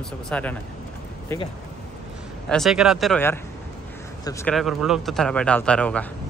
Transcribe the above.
सब सारे ने, ठीक है। ऐसे ही कराते रहो यार सब्सक्राइबर, ब्लॉग तो थारा भाई डालता रहोगा।